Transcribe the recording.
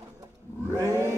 Rain.